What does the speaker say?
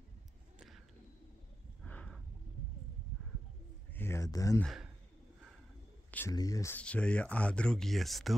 Jeden, czyli jeszcze, a drugi jest tu.